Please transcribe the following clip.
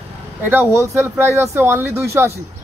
এটা wholesale price আছে only 280।